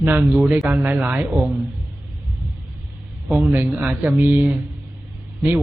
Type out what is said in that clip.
นั่งอยู่ด้วยกันหลายๆองค์ องค์หนึ่งอาจจะมี นิ